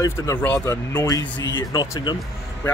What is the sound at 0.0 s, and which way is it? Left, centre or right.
Speech, centre.